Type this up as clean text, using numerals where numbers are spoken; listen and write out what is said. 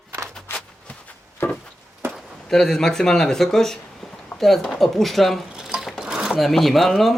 Teraz jest maksymalna wysokość. Teraz opuszczam na minimalną.